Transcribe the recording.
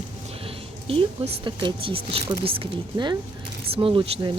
І ось таке тістечко бісквітне з молочною.